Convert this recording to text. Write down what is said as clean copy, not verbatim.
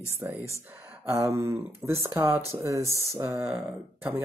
These days. This card is coming